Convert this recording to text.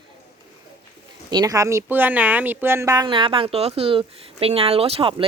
นี่นะคะ มีเปื้อนนะ มีเปื้อนบ้างนะ บางตัวก็คือเป็นงานโลช็อปเลย